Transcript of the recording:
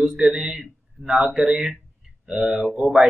Use करें ना करें, वो बाय।